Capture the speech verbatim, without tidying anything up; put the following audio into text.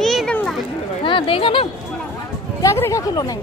हाँ देगा ना, क्या करेगा खिलौना?